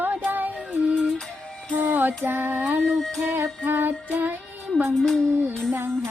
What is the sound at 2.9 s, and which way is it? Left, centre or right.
Music, centre.